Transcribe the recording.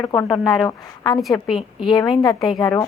మాట్లాడుకుంటున్నారు అని చెప్పి, ఏమైంది అత్తయ్య గారు?